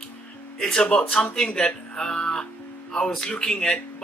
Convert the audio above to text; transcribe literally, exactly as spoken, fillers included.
It's about something that uh, I was looking at.